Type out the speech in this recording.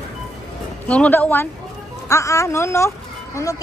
No, that one. Ah, no. No.